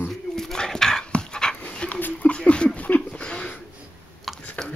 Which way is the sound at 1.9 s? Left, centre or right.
Left.